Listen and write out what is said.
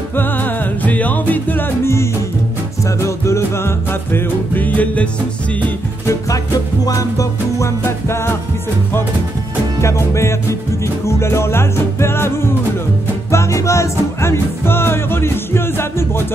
Pain, j'ai envie de l'ami, saveur de levain à faire oublier les soucis. Je craque pour un boc ou un bâtard qui se croque, camembert qui pue qui coule, alors là je perds la boule. Paris-Brest ou un millefeuille, religieuse avenue de Bretagne.